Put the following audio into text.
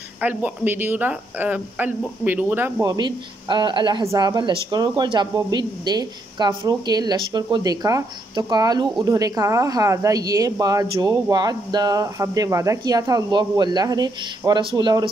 अल-मुमिनूना मोमिन अल-अहज़ाब लश्करों को। और जब मोमिन ने काफरों के लश्कर को देखा तो कालू उन्होंने कहा, हादा ये मा जो वादना हमने वादा किया था अल्लाह अल्लाह ने और रसूल।